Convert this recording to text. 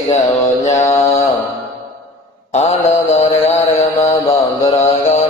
စဝည အားလုံးသော ဒကာဒကာမပေါင်း သူတော်ကောင်း